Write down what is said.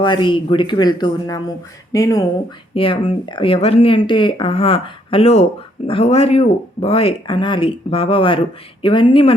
వారి గుడికి వెళ్తూ ఉన్నాము. నేను ఎవరిని అంటే ఆహా, hello, how are you boy అనాలి బాబావారు. ఇవన్నీ.